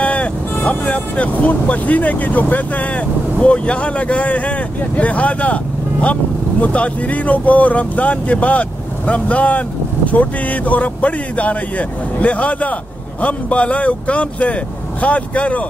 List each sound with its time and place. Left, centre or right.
0.0 s vehicle: centre
0.7 s speech: centre